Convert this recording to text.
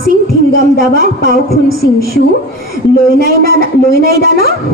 Sing thingam daba, paokhun singshu, loinai dana.